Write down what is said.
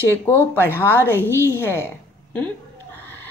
को पढ़ा रही है।